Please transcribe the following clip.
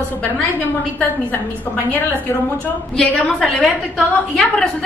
Super nice, bien bonitas, mis compañeras, las quiero mucho. Llegamos al evento y todo, y ya pues resulta